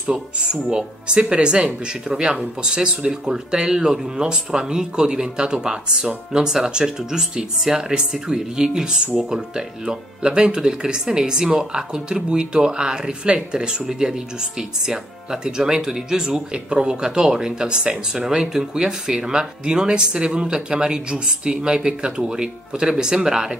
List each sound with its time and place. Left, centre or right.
0.0 s speech: right
15.4 s speech: centre